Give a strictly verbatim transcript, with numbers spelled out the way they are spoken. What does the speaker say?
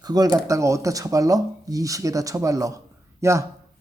그걸 갖다가 어디다 처발러? 이 식에다 처발러. 야.